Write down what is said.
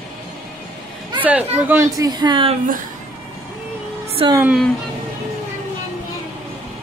So we're going to have some.